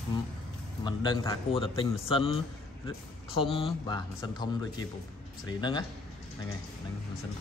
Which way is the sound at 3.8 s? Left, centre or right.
Centre.